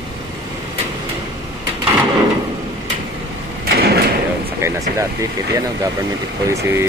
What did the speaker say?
Ayun, sakay na sila. Ticket yan ang government employee si